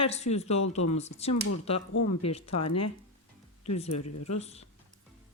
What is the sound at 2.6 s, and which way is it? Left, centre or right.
Speech, left.